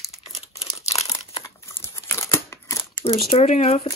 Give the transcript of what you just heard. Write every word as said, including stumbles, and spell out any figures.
We're starting off with